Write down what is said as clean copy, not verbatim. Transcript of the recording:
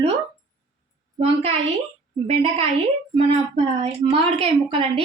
వంకాయ, బెండకాయ, మన మామిడికాయ ముక్కలండి.